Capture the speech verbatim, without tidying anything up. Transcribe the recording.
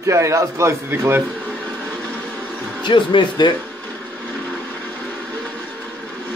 Okay, that's close to the cliff. Just missed it.